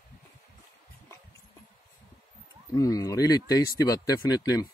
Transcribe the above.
Really tasty, but definitely